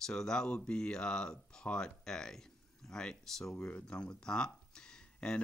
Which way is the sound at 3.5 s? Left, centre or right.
Centre.